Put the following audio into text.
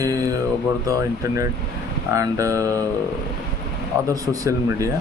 Over the internet and other social media.